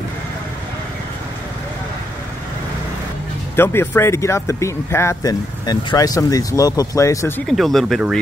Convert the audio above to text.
Don't be afraid to get off the beaten path and try some of these local places. You can do a little bit of